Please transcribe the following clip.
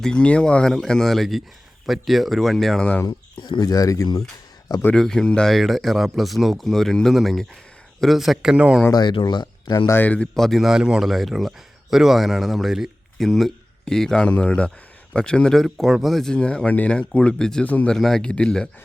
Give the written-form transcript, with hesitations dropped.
ഒതുങ്ങിയ വാഹനം എന്ന നിലയ്ക്ക് പറ്റിയ ഒരു വണ്ടിയാണെന്നാണ് ഞാൻ വിചാരിക്കുന്നത്. അപ്പോൾ ഒരു ഹ്യുണ്ടായിയുടെ എറാ പ്ലസ് നോക്കുന്നവരുണ്ടെന്നുണ്ടെങ്കിൽ ഒരു സെക്കൻഡ് ഓണറായിട്ടുള്ള 2014 മോഡലായിട്ടുള്ള ഒരു വാഹനമാണ് നമ്മുടെ കയ്യിൽ ഇന്ന് ഈ കാണുന്നത് കേട്ടോ. പക്ഷേ എന്നിട്ട് ഒരു കുഴപ്പമെന്ന് വെച്ച് കഴിഞ്ഞാൽ വണ്ടീനെ കുളിപ്പിച്ച് സുന്ദരനാക്കിയിട്ടില്ല.